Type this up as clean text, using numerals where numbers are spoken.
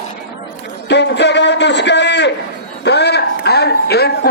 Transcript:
तुमचं गाव दुष्काळी, पण आज एक.